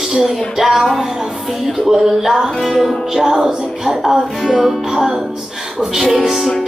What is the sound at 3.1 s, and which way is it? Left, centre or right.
Music, centre.